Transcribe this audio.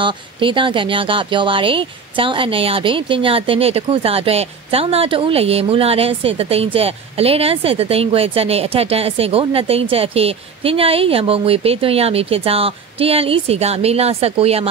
င်းဒေသခံများကပြောပါတယ်။ကျောင်းအပ်နှံရာတွင်ပညာသင်နှစ်တစ်ခုစာအတွက်ကျောင်းသားတဦးလျင်မူလတန်းအဆင့်3သိန်းကျပ်၊အလယ်တန်းအဆင့်3သိန်းခွဲကျပ်နဲ့အထက်တန်းအဆင့်ကို2သိန်းကျပ်အဖြစ်ပညာရေးရန်ပုံငွေပေးသွင်းရမည်ဖြစ်ကြောင်း TLEC ကမေလ19ရက်မှာ